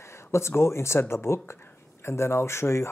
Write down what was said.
Let's go inside the book and then I'll show you.